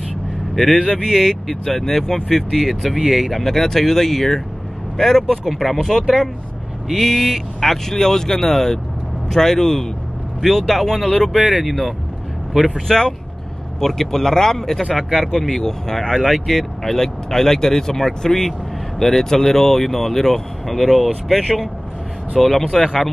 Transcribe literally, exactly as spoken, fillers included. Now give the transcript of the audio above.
It is a V eight. It's an F one fifty. It's a V eight. I'm not gonna tell you the year. Pero pues compramos otra. Y actually I was gonna try to build that one a little bit and, you know, put it for sale. Porque pues la Ram, esta se va a quedar conmigo. I, I like it. I like I like that it's a Mark three. That it's a little, you know, a little, a little special. So la vamos a dejar.